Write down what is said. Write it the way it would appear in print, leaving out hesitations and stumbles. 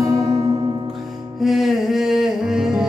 हे।